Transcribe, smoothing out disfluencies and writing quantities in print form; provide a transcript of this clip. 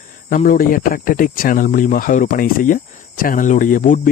நம்மளுடைய Tractor Tech channel மூலியமாக விற்பனை செய்ய சேனலுடைய போர்ட்.